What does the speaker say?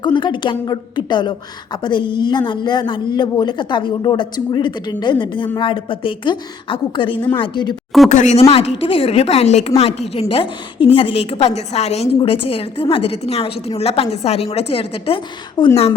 ഒന്ന് കടിക്കാൻ കിട്ടുമല്ലോ. അപ്പോൾ അതെല്ലാം നല്ലപോലെ തവി കൊണ്ട് ഉടച്ചും കൂടി എടുത്തിട്ടുണ്ട്. എന്നിട്ട് നമ്മൾ അടുപ്പത്തേക്ക് ആ കുക്കറിൽ നിന്ന് മാറ്റിയിട്ട് വേറൊരു പാനിലേക്ക് മാറ്റിയിട്ടുണ്ട്. ഇനി അതിലേക്ക് പഞ്ചസാരയും കൂടെ ചേർത്ത് മധുരത്തിന് ആവശ്യത്തിനുള്ള പഞ്ചസാരയും കൂടെ ചേർത്തിട്ട് ഒന്നാം.